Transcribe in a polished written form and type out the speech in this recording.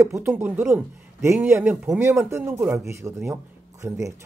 보통 분들은 냉이하면 봄에만 뜯는 걸 알고 계시거든요. 그런데.